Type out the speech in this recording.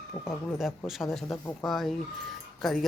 পোকাগুলো দেখো, সাদা সাদা পোকা। এই কারি।